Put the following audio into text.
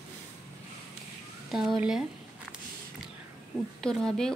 তাহলে উত্তর হবে।